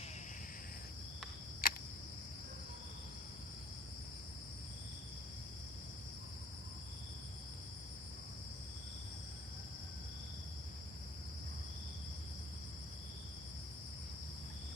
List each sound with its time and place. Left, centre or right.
1.6 s cricket: left